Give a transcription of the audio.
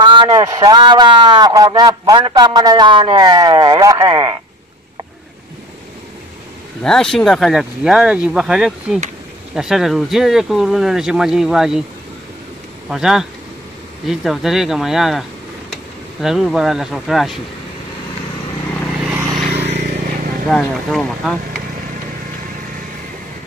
شابه، خو بند کا ملیانې یخې. دا څنګه خلک دي یاره، عجیبه خلک دي. د سره روزي نه دی کورونه نه چې ملي والي. خو ځه دلته ودرېږم یاره، ضرور به راله څوک راشي. ځان ورته ومه. ښه.